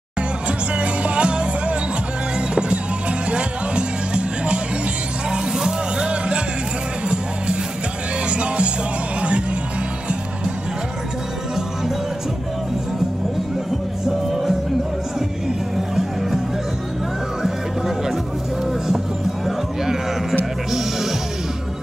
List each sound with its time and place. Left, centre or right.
0.7 s music: right
3.3 s music: right
5.3 s music: centre
6.0 s music: right
8.3 s music: right
14.0 s music: centre
17.4 s music: centre